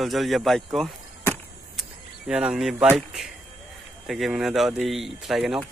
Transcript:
Joljol ia bike-ko. Ian angni bike. Dakemingna da·ode i·pilaigenok.